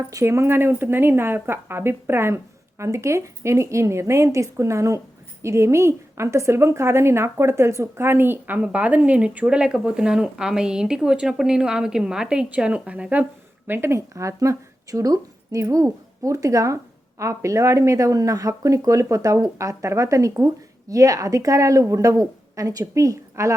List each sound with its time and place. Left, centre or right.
0.3 s a woman's voice: right
13.7 s speech: right
13.9 s a woman's voice: right
23.3 s a woman's voice: right